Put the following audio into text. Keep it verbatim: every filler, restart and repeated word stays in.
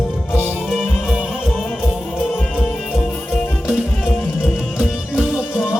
โอ้ ลูกขอ